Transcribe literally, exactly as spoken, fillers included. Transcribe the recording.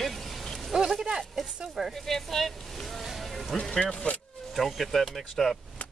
Oh, look at that. It's silver. Root beer float. Root beer float. Don't get that mixed up.